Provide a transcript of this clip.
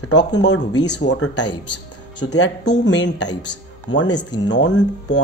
So talking about wastewater types, so there are two main types. One is the non-point.